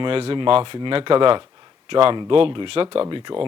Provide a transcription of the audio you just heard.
Müezzin mahfiline kadar cami dolduysa tabii ki.